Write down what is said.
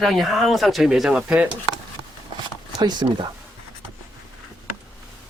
차량이 항상 저희 매장 앞에 서 있습니다.